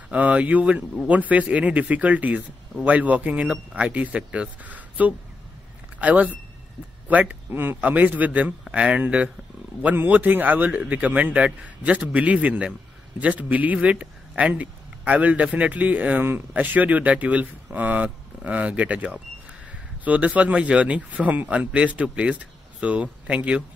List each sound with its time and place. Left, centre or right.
0.1 s a man's voice: centre